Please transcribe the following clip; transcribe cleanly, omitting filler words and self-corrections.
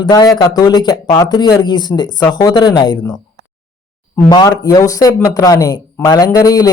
കൽദായ കത്തോലിക്ക പാത്രിയർക്കീസിന്റെ സഹോദരനായിരുന്നു. മാർ യൗസേപ്പ് മെത്രാനെ മലങ്കരയിലെ